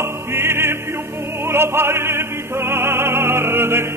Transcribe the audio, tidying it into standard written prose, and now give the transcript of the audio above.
Il più puro palpitar del